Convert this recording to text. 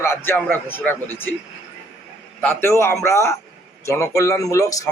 রাজ্যে আমরা ঘোষণা করেছি, তাতেও আমরা জনকল্যাণমূলক।